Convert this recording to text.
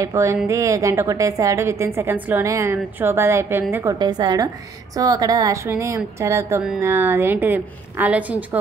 అయిపోయింది, గంట కొట్టేశాడు. విత్ ఇన్ సెకండ్స్లోనే శోభాది అయిపోయింది, కొట్టేశాడు. సో అక్కడ అశ్విని చాలా అదేంటిది ఆలోచించుకో.